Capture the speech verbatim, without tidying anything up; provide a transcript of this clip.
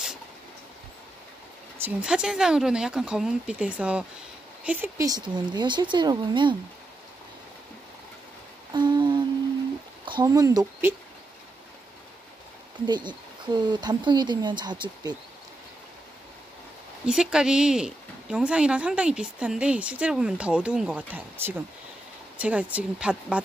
지금 사진상으로는 약간 검은빛에서 회색빛이 도는데요. 실제로 보면 음, 검은 녹빛? 근데 이, 그 단풍이 들면 자주빛. 이 색깔이 영상이랑 상당히 비슷한데 실제로 보면 더 어두운 것 같아요. 지금 제가 지금 바,